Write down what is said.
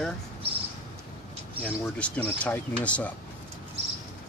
And we're just going to tighten this up.